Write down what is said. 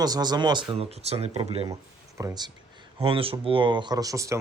У нас газомасляно, то це не проблема, в принципі. Головне, щоб було хорошо стягнуто.